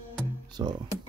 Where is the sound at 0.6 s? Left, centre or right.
Centre.